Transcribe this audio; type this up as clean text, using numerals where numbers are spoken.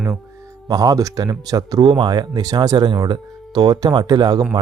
മഹാദുഷ്ടനും ശത്രുവുമായ നിശാചരനോട് തോറ്റ മട്ടിലാകും.